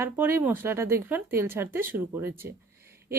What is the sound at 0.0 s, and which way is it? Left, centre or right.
Speech, centre.